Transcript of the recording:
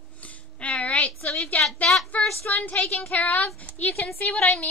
Alright, so we've got that first one taken care of. You can see what I mean.